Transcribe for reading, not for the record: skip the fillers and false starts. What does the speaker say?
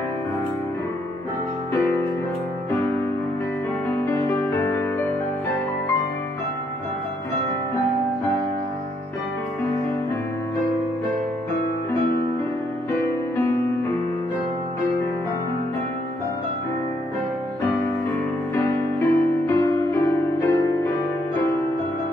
(no speech)